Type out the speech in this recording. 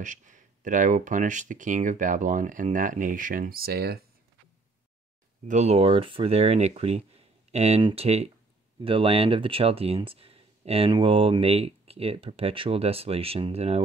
That I will punish the king of Babylon and that nation, saith the Lord, for their iniquity, and take the land of the Chaldeans, and will make it perpetual desolations, and I